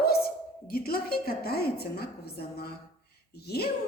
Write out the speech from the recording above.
Ось дітлахи катаються на ковзанах. Є у